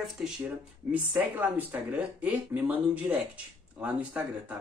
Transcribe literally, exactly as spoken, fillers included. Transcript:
F Teixeira, me segue lá no Instagram e me manda um direct lá no Instagram, tá?